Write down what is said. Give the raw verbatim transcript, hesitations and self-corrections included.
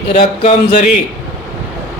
रक्कम जरी.